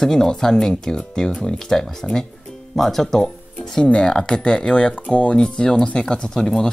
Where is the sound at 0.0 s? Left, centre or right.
Centre; by 5.4 s left.